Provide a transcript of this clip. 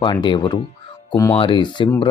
ಪಾಂಡೆಯವರು, Kumari Simran.